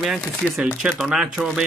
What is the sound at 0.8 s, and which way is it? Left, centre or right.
Speech, centre.